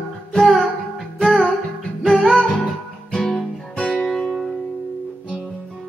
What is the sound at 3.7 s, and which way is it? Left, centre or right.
Music, left.